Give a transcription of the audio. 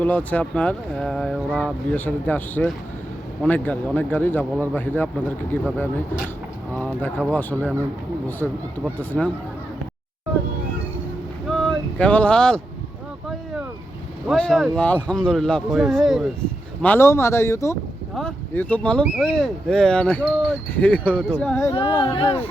এগুলো হচ্ছে আপনার ওরা বিয়ে শাদীতে আসছে। অনেক গাড়ি, অনেক গাড়ি, যা বলার বাহিরে। আপনাদেরকে কীভাবে আমি দেখাবো আসলে আমি বুঝতে উঠতে পারতেছি না। কেবল হাল? মাশাআল্লাহ, আলহামদুলিল্লাহ, كويس كويس। معلوم هذا يوتيوب؟ يوتيوب معلوم؟ ايه انا يوتيوب.